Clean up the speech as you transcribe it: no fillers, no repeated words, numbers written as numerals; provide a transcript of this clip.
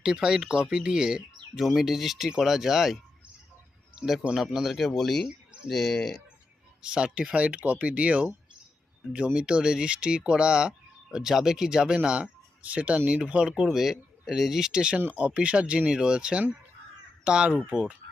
Certified copy দিয়ে জমি registry করা যায়? দেখুন, আপনাদেরকে বলি যে সার্টিফাইড কপি দিয়েও জমি তো রেজিস্ট্রি করা যাবে কি যাবে না, সেটা নির্ভর করবে রেজিস্ট্রেশন অফিসার যিনি রয়েছেন তার উপর।